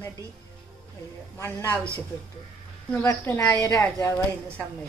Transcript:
നടി മണ്ണാവശ്യപ്പെട്ടു. ഭക്തനായ രാജാവ് അതിന് സമ്മതിച്ചു.